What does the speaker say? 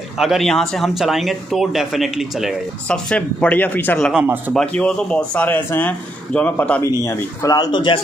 अगर यहाँ से हम चलाएंगे तो डेफिनेटली चलेगा ये। सबसे बढ़िया फीचर लगा मस्त। बाकी और तो बहुत सारे ऐसे हैं जो हमें पता भी नहीं है अभी फिलहाल। तो जैसे।